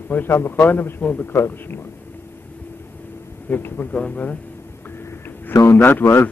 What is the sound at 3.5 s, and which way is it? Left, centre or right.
Speech, left.